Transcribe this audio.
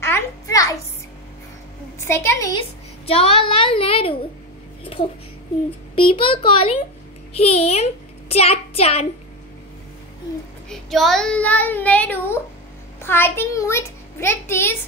And price. Second is Jawaharlal Nehru. People calling him Chachan. Jawaharlal Nehru fighting with British.